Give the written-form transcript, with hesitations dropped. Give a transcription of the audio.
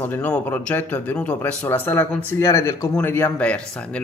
Del nuovo progetto è avvenuto presso la sala consiliare del comune di Anversa. Nel